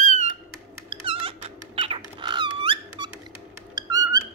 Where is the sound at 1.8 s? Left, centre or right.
Right.